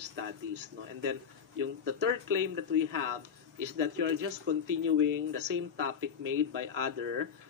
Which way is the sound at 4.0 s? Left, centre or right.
Right.